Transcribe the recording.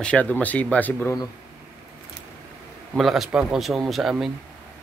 Masyado masiba si Bruno. Malakas pa ang konsumo sa amin.